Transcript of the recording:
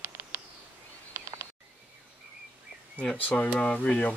Yep, so really I'm